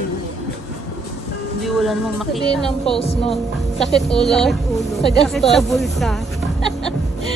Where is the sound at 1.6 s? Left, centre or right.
Centre.